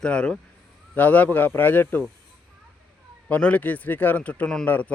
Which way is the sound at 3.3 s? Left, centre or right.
Centre.